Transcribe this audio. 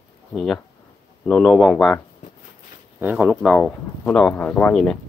Nhìn chưa? Nâu nâu vàng vàng. Đấy, còn lúc đầu các bác nhìn này.